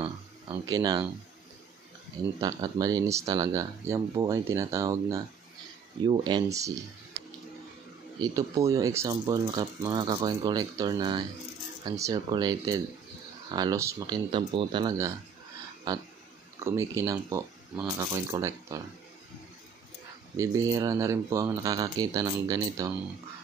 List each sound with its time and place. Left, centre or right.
0.0 s a sound: centre
2.4 s speech: centre
8.2 s speech: centre
20.3 s speech: centre